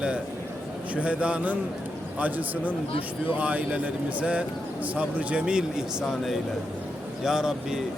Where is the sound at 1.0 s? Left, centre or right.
Centre.